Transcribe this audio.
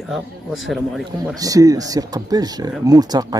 والسلام عليكم ورحمة الله. سي القباج، ملتقى.